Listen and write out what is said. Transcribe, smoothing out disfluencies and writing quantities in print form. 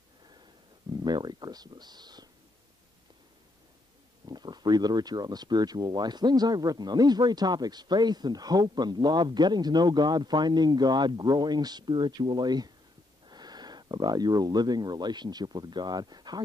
Merry Christmas. And for free literature on the spiritual life, things I've written on these very topics, faith and hope and love, getting to know God, finding God, growing spiritually, about your living relationship with God, how